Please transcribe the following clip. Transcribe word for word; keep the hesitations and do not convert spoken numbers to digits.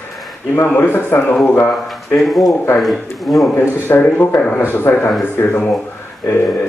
今森崎さんの方が連合会、日本建築士会連合会の話をされたんですけれども、えー